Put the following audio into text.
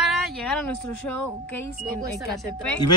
Para llegar a nuestro showcase en Ecatepec.